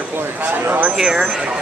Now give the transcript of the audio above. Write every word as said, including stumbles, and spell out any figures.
Over here.